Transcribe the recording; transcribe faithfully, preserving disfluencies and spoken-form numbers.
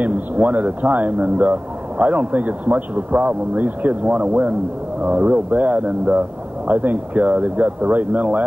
One at a time, and uh, I don't think it's much of a problem. These kids want to win uh, real bad, and uh, I think uh, they've got the right mental attitude.